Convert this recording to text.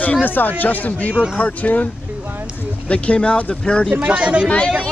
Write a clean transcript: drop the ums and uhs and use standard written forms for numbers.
Seen this Justin Bieber cartoon that came out, the parody of Justin Bieber?